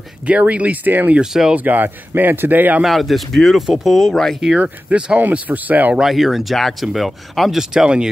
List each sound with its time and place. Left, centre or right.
0.3 s speech: right
1.2 s speech: centre
1.5 s speech: right
2.8 s speech: centre
4.1 s speech: centre
4.6 s speech: right
6.0 s speech: centre
7.7 s speech: centre